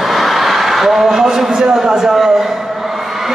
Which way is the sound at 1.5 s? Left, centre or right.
Right.